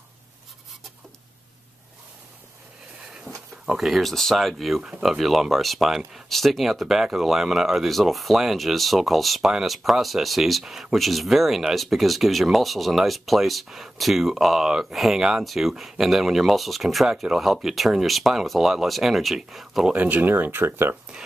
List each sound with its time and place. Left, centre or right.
3.3 s speech: right
3.6 s speech: centre
19.9 s speech: right